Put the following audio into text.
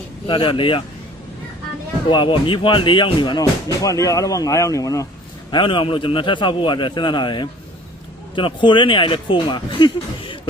သားတယောက်၄ယောက်ဟိုပါပေါ့မြေးဖွား၄ယောက်နေပါနော်မြေးဖွား၄ယောက်အားလုံးက၅ယောက်နေပါနော်၅ယောက်နေပါမလို့ကျွန်တော်နှစ်ထပ်ဆောက်ဖို့အတွက်စဉ်းစားထားတယ်ကျွန်တော်ခိုတဲ့နေရာကြီးလည်းခိုးမှာ။